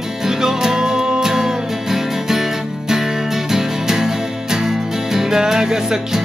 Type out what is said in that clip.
うどん。長崎。